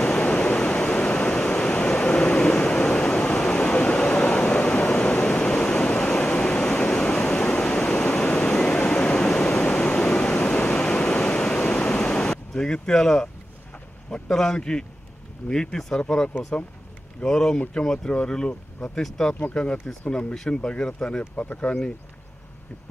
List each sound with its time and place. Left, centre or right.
0.0 s waves: left
4.4 s vehicle: centre
5.3 s waves: centre
8.4 s a sound: centre
14.1 s speech: centre
19.5 s speech: left